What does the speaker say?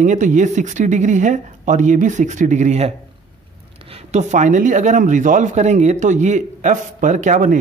तो ये 60 डिग्री है और ये भी 60 डिग्री है। तो फाइनली अगर हम रिजॉल्व करेंगे तो ये F पर क्या बनेगा?